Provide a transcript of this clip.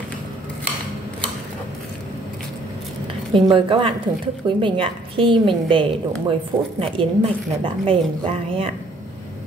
Mình mời các bạn thưởng thức với mình ạ. Khi mình để độ 10 phút là yến mạch nó đã mềm ra ấy ạ.